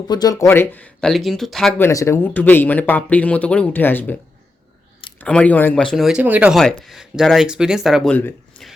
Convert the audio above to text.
জল করে তাহলে কিন্তু থাকবে না, সেটা উঠবেই, মানে পাপড়ির মতো করে উঠে আসবে। আমারই অনেক বাসনে হয়েছে এবং এটা হয়, যারা এক্সপিরিয়েন্স তারা বলবে।